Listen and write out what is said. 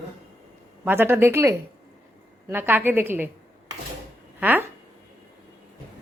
বাজারটা দেখলে না কাকে দেখলে? হ্যাঁ।